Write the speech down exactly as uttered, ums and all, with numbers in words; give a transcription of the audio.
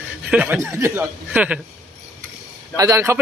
อย่ามันเยอะหรอก อาจารย์เขา